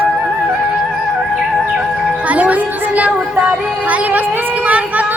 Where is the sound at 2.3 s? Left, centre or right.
Right.